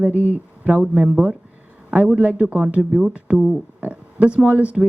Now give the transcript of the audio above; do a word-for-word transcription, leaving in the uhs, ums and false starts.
Very proud member. I would like to contribute to uh, the smallest way.